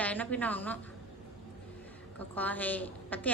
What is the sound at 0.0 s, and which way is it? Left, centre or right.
Speech, centre.